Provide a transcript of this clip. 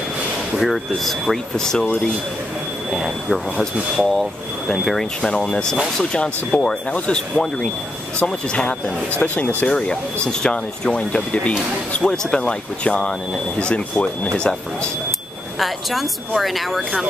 We're here at this great facility, and your husband Paul been very instrumental in this, and also John Sabor. And I was just wondering, so much has happened, especially in this area, since John has joined WWE. So what has it been like with John and his input and his efforts? John Sabor and our company.